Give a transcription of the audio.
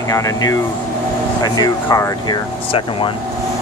On a new card here, second one.